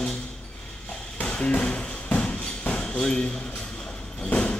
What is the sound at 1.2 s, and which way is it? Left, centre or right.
Tap, left.